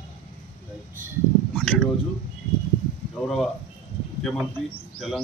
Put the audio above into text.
ఈరోజు గౌరవ ముఖ్యమంత్రి తెలంగాణ.